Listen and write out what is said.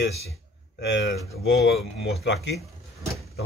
Esse, eu vou mostrar aqui. Então,